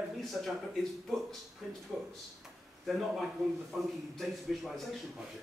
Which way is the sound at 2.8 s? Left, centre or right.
Centre.